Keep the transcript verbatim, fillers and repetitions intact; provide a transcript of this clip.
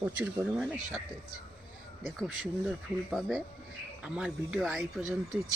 প্রচুর পরিমাণে সতেজ। দেখো, খুব সুন্দর ফুল পাবে। আমার ভিডিও এই পর্যন্তই।